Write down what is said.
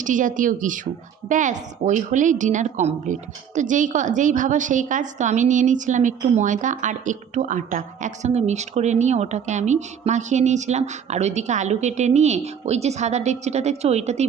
মিষ্টি জাতীয় কিছু, ব্যাস ওই হলেই ডিনার কমপ্লিট। তো যেই ভাবা সেই কাজ। তো আমি নিয়ে নিয়েছিলাম একটু ময়দা আর একটু আটা একসঙ্গে মিক্সড করে নিয়ে ওটাকে আমি মাখিয়ে নিয়েছিলাম। আর ওইদিকে আলু কেটে নিয়ে ওই যে সাদা ডেকচিটা দেখছো, ওইটাতেই।